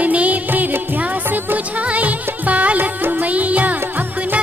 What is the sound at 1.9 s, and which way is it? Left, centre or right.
Music, right.